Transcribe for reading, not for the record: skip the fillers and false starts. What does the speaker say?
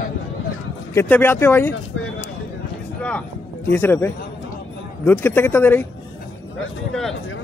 कितने ब्याज पे भाई? तीसरे पे। दूध कितने कितना दे रही?